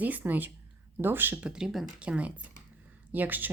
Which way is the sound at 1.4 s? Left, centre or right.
Centre.